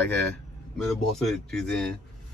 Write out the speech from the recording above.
है, मेरे बहुत सारी चीज़ें हैं।